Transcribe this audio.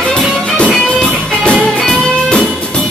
(no speech)